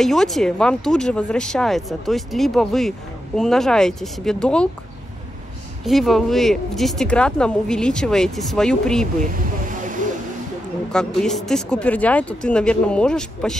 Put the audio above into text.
Даете, вам тут же возвращается. То есть либо вы умножаете себе долг, либо вы в десятикратном увеличиваете свою прибыль. Ну, как бы, если ты скупердяй, то ты, наверное, можешь посчитать.